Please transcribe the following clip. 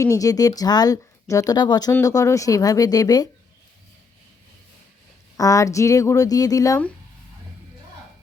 নিজেদের ঝাল যতটা পছন্দ করো সেইভাবে দেবে। আর জিরে গুঁড়ো দিয়ে দিলাম।